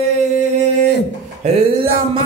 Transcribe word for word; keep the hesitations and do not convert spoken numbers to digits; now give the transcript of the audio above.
La.